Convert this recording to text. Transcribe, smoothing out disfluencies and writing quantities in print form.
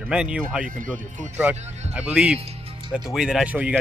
Your menu, how you can build your food truck. I believe that the way that I show you guys